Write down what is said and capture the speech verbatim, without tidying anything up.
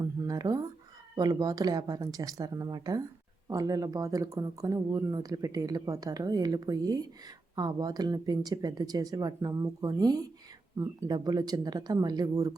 ఉంటున్నారు. వాళ్ళు బాతుల వ్యాపారం చేస్తారన్నమాట. వాళ్ళు ఇలా బాతులు కొనుక్కొని ఊరిని వదిలిపెట్టి వెళ్ళిపోతారు. వెళ్ళిపోయి ఆ బాతులను పెంచి పెద్ద చేసి వాటిని అమ్ముకొని డబ్బులు వచ్చిన తర్వాత మళ్ళీ ఊరు.